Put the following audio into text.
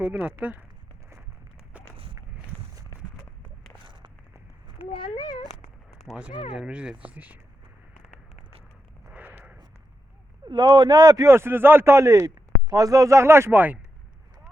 Odun attı. Malzemelerimizi de dizdik. Lo ne yapıyorsunuz Altalip? Fazla uzaklaşmayın.